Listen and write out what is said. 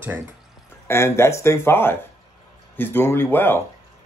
Tank. And that's day 5. He's doing really well.